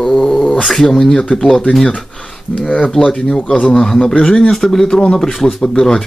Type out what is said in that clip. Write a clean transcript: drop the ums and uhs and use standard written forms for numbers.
Схемы нет и платы нет. Плате не указано напряжение стабилитрона, пришлось подбирать.